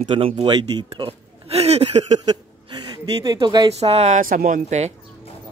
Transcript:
Ito ng buhay dito. Dito ito guys sa Monte.